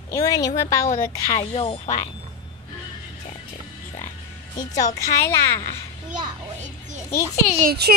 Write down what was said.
因为你会把我的卡用坏。这样子拽，你走开啦！不要，我一你自己去。